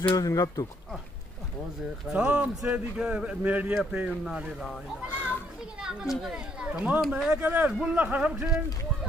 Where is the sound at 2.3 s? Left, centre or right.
Centre.